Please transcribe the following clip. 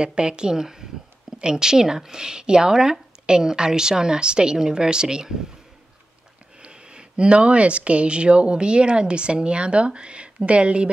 De Pekín, en China, y ahora en Arizona State University. No es que yo hubiera diseñado.